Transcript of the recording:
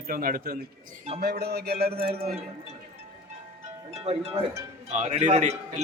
ഏറ്റവും അടുത്ത്. അമ്മ ഇവിടെ നോക്കി, എല്ലാവരും നേരെ നോക്കി. ആ, റെഡി റെഡി.